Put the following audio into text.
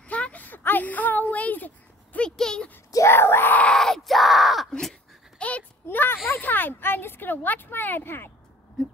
I always freaking do it! It's not my time. I'm just gonna watch my iPad.